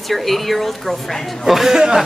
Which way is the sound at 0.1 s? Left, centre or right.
Centre.